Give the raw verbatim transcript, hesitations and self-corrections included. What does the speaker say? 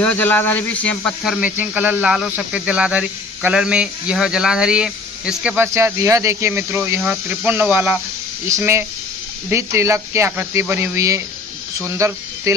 यह जलाधारी भी सेम पत्थर मैचिंग कलर लाल और सफेद जलाधारी कलर में यह जलाधारी है। इसके पश्चात यह देखिए मित्रों, यह त्रिपुंड वाला, इसमें भी तिलक की आकृति बनी हुई है, सुंदर तिलक।